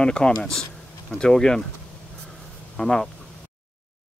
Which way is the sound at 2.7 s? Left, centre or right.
Centre.